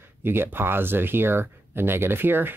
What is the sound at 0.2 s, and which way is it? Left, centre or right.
Speech, right.